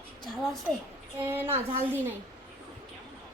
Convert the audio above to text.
ঝাল আছে? না, ঝাল দি নাই।